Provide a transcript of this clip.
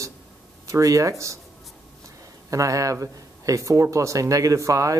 3x, and I have a 4 plus a negative 5.